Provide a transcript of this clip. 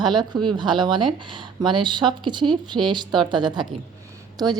ভালো, খুবই ভালো মানের, মানে সব কিছুই ফ্রেশ তরতাজা থাকে। তো।